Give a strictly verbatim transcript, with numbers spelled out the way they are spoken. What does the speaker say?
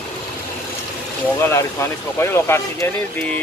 Semoga laris manis. Pokoknya lokasinya ini di